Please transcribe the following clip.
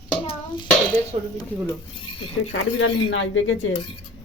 এদের সরু পাখিগুলো সে কাঠবিড়ালির নাচ দেখেছে।